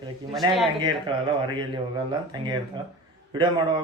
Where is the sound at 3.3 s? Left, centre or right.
Centre.